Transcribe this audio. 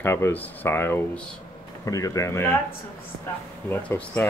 Covers, sails. What do you got down there? Lots of stuff. Lots of stuff.